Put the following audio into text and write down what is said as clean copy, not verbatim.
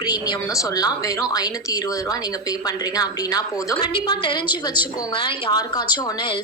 ப்ரீமியம்னு சொல்லலாம். வெறும் 520 ரூபா நீங்கள் பே பண்ணுறீங்க அப்படின்னா போதும். கண்டிப்பாக தெரிஞ்சு வச்சுக்கோங்க. யாருக்காச்சும் ஒன்று.